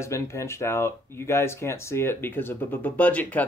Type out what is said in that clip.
Has been pinched out. You guys can't see it because of budget cuts.